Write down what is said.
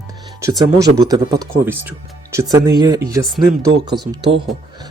Чи це може бути випадковістю? Чи це не є ясним доказом того,